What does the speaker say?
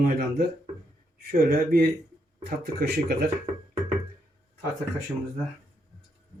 Onaylandı. Şöyle bir tatlı kaşığı kadar tahta kaşığımızda.